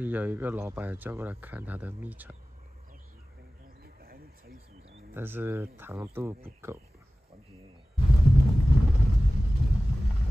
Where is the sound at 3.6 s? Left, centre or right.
Right.